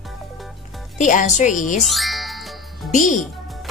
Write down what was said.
The answer is B.